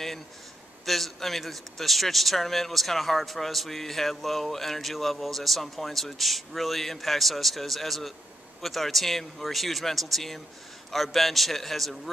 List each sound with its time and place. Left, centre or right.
0.8 s speech: centre